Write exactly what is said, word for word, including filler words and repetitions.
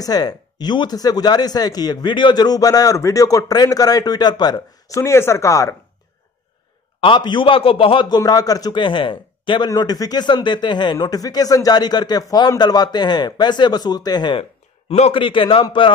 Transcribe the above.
है, यूथ से गुजारिश है कि एक वीडियो जरूर बनाएं और वीडियो को ट्रेंड कराएं ट्विटर पर। सुनिए सरकार, आप युवा को बहुत गुमराह कर चुके हैं। केवल नोटिफिकेशन देते हैं, नोटिफिकेशन जारी करके फॉर्म डलवाते हैं, पैसे वसूलते हैं, नौकरी के नाम पर।